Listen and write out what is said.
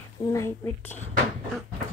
We might be.